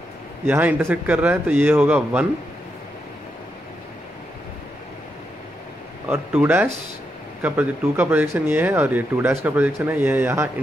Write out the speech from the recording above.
यहाँ इंटरसेक्ट कर रहा है तो ये होगा 1, और 2 डैश का 2 का प्रोजेक्शन ये है और ये 2 डैश का प्रोजेक्शन है, ये यहाँ।